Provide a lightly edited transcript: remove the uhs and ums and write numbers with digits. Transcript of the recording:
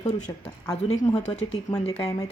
करू शकता. अजून एक महत्त्वाची टीप म्हणजे काय माहिती?